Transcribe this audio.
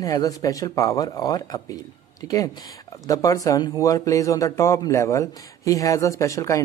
Has a special power or appeal. ठीक है, the person who are placed on the top level, he has a special kind.